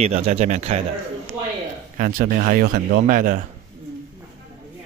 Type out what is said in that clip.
的在这边开的，看这边还有很多卖的。